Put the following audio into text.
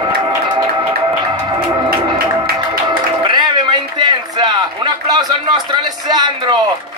Breve ma intensa, un applauso al nostro Alessandro.